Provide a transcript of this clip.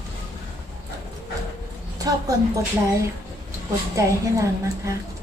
ชอบคนกดไลค์ กดใจให้นางนะคะ